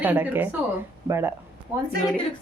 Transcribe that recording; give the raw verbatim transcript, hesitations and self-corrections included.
ಮಾತಾಡೋಕ್ಕೆ ಬೇಡ. ಒಂದ್ಸರಿ.